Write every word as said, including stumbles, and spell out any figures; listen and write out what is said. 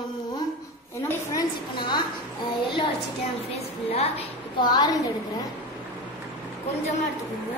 என்ன ஃப்ரெண்ட்ஸ், இப்போ நான் எல்லோ அடிச்சிட்டேன் ஃபேஸ் ஃபுல்லாக. இப்போ ஆரஞ்சு எடுக்கிறேன், கொஞ்சமாக எடுத்துக்கோங்க.